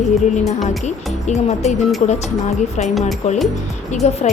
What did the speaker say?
ಈರುಳ್ಳಿನ ಹಾಕಿ ಈಗ ಮತ್ತೆ ಇದನ್ನು ಕೂಡ ಚೆನ್ನಾಗಿ ಫ್ರೈ ಮಾಡ್ಕೊಳ್ಳಿ. ಈಗ ಫ್ರೈ.